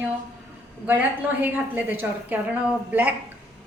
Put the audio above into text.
गळ्यातलं हे घातलं त्याच्यावर, कारण ब्लॅक.